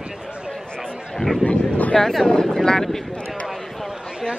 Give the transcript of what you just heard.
Yeah, it's a lot of people. Yeah.